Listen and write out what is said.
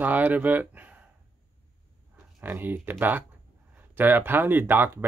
Side of it, and here's the back. So apparently Dark